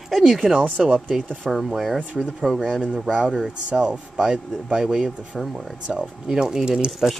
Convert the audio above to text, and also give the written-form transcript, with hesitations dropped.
And you can also update the firmware through the program in the router itself by way of the firmware itself. You don't need any special